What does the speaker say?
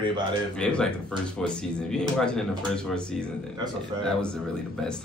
By then. Yeah, it was like the first four seasons. If you ain't watching in the first four seasons, then That's a fact. That was really the best.